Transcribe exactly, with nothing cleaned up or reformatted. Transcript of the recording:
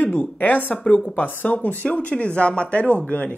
Essa preocupação com se eu utilizar matéria orgânica.